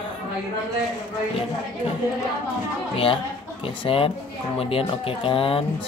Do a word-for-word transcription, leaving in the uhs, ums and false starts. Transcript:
Ini ya, oke, set, kemudian oke kan.